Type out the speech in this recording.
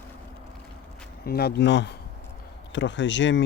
Na dno trochę ziemi.